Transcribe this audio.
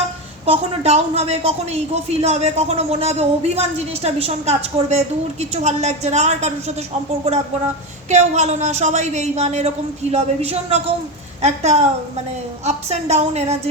কখনো ডাউন হবে, কখনো ইগো ফিল হবে, কখনো মনে হবে অভিমান জিনিসটা ভীষণ কাজ করবে, দূর কিচ্ছু ভালো লাগছে না, আর কারোর সাথে সম্পর্ক রাখবো না, কেউ ভালো না, সবাই বেইমান, এরকম ফিল হবে। ভীষণ রকম একটা মানে ups and down energy.